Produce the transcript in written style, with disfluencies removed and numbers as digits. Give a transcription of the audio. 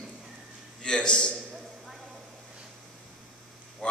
Yes.